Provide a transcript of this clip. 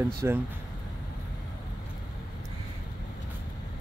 Benson.